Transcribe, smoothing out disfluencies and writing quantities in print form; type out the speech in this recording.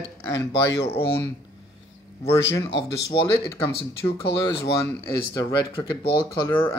And buy your own version of this wallet. It comes in two colors. One is the red cricket ball color.